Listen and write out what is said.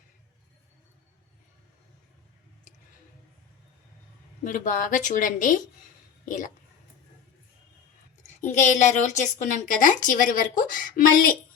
మీరు బాగా చూడండి. ఇలా ఇంకా ఇలా రోల్ చేసుకున్నాను కదా చివరి వరకు. మళ్ళీ.